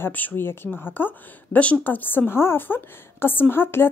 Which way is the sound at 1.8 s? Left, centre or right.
Left.